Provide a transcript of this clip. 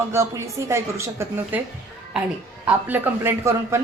मग पोलीसही काही करू शकत नव्हते आणि आपलं कंप्लेंट करून पण.